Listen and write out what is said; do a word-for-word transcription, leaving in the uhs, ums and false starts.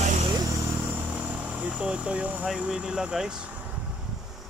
Highway. Ito, ito yung highway nila, guys.